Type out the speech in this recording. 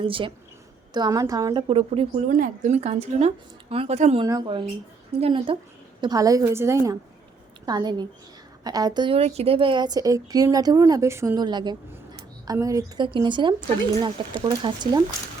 কাঁদছে। তো আমার ধারণাটা পুরোপুরি ভুল না, একদমই কাঁদছিল না, আমার কথা মনেও করেনি, জানো তো। তো ভালোই হয়েছে, তাই না? কাঁদেনি। আর এত জোরে খিদে পেয়ে গেছে। এই ক্রিম লাঠিগুলো না বেশ সুন্দর লাগে। আমি ঋতিকা কিনেছিলাম, তো দুজনে একটা একটা করে খাচ্ছিলাম।